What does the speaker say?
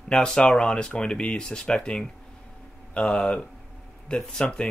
Now Sauron is going to be suspecting that